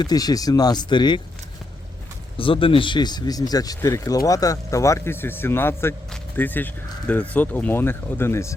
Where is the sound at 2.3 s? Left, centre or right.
Left.